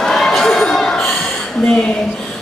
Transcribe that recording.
네.